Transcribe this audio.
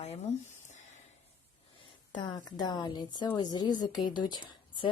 Так, далі. Це ось зрізики йдуть. Це